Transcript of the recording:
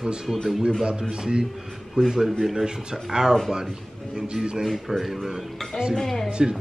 This food that we're about to receive, please let it be a nourishment to our body. In Jesus' name we pray, amen. Amen.